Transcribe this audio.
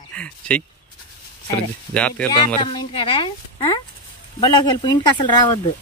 చెయ్యి సరే, జాగ్రత్తగా వెళ్దాం మరి. ఇంటికాడ బళ్ళోకి వెళ్ళిపో, ఇంటికి అసలు రావద్దు.